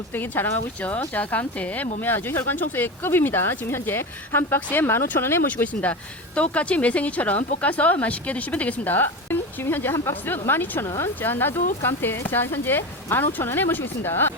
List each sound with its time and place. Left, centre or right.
0.1 s speech: left
5.5 s speech: left
10.8 s speech: left
11.2 s speech: left